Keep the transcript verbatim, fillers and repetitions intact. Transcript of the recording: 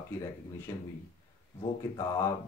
की रिकग्निशन हुई। वो किताब।